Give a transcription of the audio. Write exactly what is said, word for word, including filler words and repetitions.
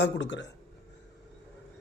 கொடுக்குற.